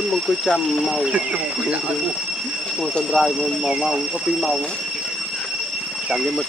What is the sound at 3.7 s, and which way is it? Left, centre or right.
Speech, centre.